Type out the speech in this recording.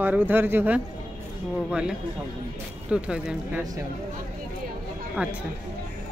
और उधर जो है वो वाले 2000 का। अच्छा।